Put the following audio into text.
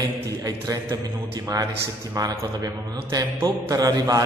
20 ai 30 minuti magari in settimana quando abbiamo meno tempo, per arrivare